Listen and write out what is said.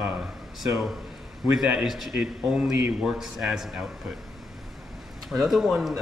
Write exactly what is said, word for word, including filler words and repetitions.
Uh, so with that, it, it only works as an output. Another one.